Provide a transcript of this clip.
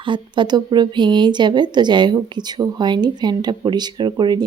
হাত পা তো পুরো ভেঙেই যাবে। তো যাই হোক, কিছু হয়নি, ফ্যানটা পরিষ্কার করে নিই।